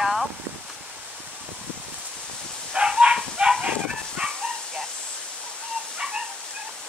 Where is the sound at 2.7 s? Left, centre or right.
Centre.